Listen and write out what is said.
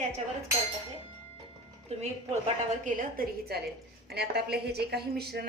याच्यावरच करत आहे, तुम्ही पोळपाटावर केलं तरीही चालेल. आणि आता आपलं हे जे काही मिश्रण